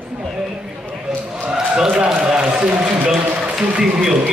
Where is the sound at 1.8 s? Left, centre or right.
Centre.